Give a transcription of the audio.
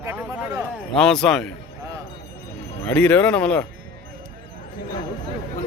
రామస్వామి. అడిగిరు ఎవరన్నా మళ్ళా?